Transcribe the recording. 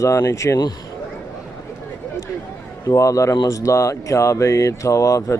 Ramazan için dualarımızla Kabe'yi tavaf.